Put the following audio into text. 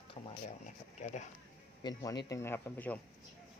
เข้ามาแล้วนะครับ เดี๋ยวเวียนหัวนิดนึงนะครับท่านผู้ชม